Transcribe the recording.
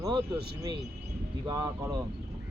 তস্মি দিবাকরম।